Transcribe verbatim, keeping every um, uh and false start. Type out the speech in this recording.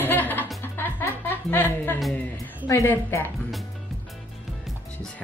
Yay. What is that? Mm. She's